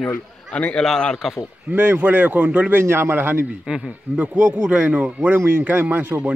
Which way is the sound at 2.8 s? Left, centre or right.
Right.